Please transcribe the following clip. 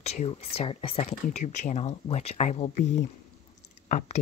To start a second YouTube channel, which I will be updating.